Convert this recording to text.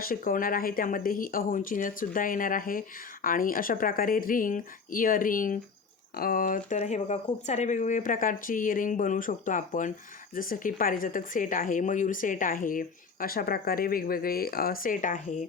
शिकवणार आहे. त्यामध्ये ही अहोंची नथसुद्धा येणार आहे आणि अशा प्रकारे रिंग, इयररिंग, तर हे बघा, खूप सारे वेगवेगळे प्रकारची इयरिंग बनवू शकतो आपण. जसं की पारिजातक सेट आहे, मयूर सेट आहे, अशा प्रकारे वेगवेगळे सेट आहे.